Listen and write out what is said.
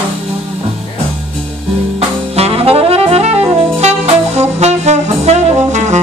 (no speech)